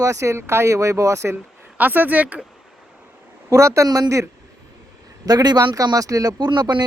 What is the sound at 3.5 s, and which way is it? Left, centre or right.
Speech, right.